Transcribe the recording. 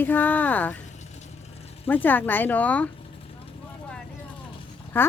ค่ะ มาจากไหนเนาะ ฮะ?